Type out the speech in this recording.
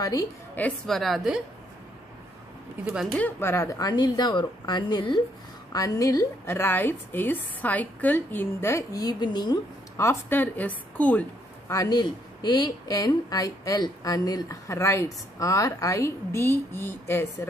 Sorry, S வராது, இது வந்து வராது, அனில் தான் வரும். Anil rides his cycle in the evening after a school. Anil, ANIL, Anil, rides, RIDES.